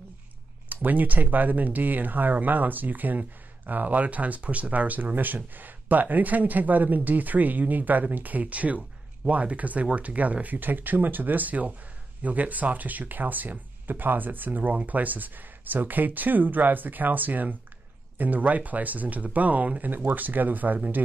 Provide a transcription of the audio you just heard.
When you take vitamin D in higher amounts, you can a lot of times push the virus in remission. But anytime you take vitamin D3, you need vitamin K2. Why? Because they work together. If you take too much of this, you'll get soft tissue calcium deposits in the wrong places. So K2 drives the calcium in the right places into the bone, and it works together with vitamin D.